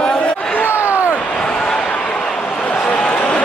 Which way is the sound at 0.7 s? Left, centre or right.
Left.